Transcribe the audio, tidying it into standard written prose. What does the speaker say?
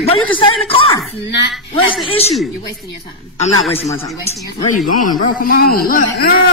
Bro, you can stay in the car. Not. What's the issue? You're wasting your time. I'm not wasting my time. You're wasting your time. Where you going, bro? Come on. Look.